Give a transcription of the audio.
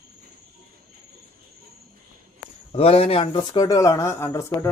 അതുപോലെ തന്നെ അണ്ടർസ്കേർട്ടുകളാണ്. അണ്ടർസ്കേർട്ടുകൾ.